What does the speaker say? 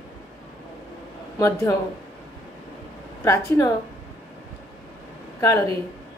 ମଧ୍ୟ ପ୍ରାଚୀନ କାଳରେ।